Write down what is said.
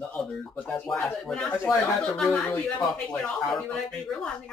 The others, but that's why I asked for That's why I had the really, really tough, like, Powerpuff paint. Realizing.